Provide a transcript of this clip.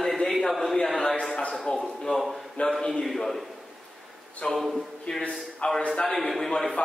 The data will be analyzed as a whole, no, not individually. So here's our study. We modified.